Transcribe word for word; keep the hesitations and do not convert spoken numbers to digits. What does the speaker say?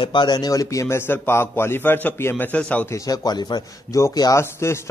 पास रहने वाली P M S L पाक क्वालिफायर्स और P M S L South Asia qualifier, जो कि आज से।